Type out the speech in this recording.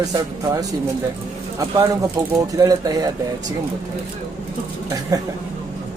살부터 할 수 있는데 아빠 하는 거 보고 기다렸다 해야 돼. 지금 못해.